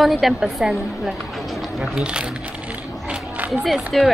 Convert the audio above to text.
Only 10% left. Is it still